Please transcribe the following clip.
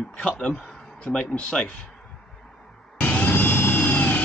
Cut them to make them safe.